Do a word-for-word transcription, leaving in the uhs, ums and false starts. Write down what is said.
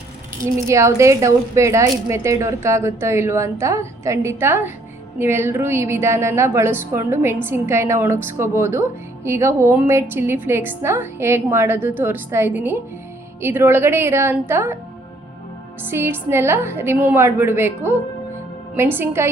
ನಿಮಗೆ ಯಾವುದೇ ಡೌಟ್ ಬೇಡ, ಇದು ಮೆಥಡ್ ವರ್ಕ್ ಆಗುತ್ತೋ ಇಲ್ವೋ ಅಂತ. ಖಂಡಿತ ನೀವೆಲ್ಲರೂ ಈ ವಿಧಾನನ ಬಳಸ್ಕೊಂಡು ಮೆಣಸಿನ್ಕಾಯಿನ ಒಣಗಿಸ್ಕೋಬೋದು. ಈಗ home made chilli ಫ್ಲೇಕ್ಸ್ನ ಹೇಗೆ ಮಾಡೋದು ತೋರಿಸ್ತಾ ಇದ್ದೀನಿ. ಇದರೊಳಗಡೆ ಇರೋ ಅಂಥ ಸೀಡ್ಸ್ನೆಲ್ಲ ರಿಮೂವ್ ಮಾಡಿಬಿಡಬೇಕು. ಮೆಣಸಿನ್ಕಾಯಿ.